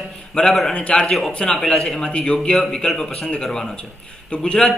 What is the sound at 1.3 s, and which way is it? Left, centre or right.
A man's voice, centre.